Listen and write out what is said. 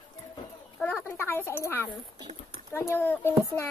Kung makapunta kayo sa Ilham, huwag niyong imis na.